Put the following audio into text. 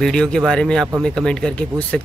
Video के बारे में आप हमें कमेंट करके पूछ सकते।